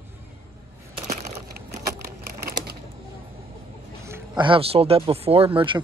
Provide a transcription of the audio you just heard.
I have sold that before, Merchant